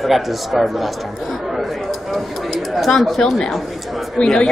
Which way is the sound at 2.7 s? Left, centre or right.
Centre.